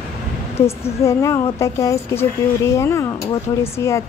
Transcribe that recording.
तो इससे ना होता क्या है, इसकी जो प्यूरी है ना वो थोड़ी सी।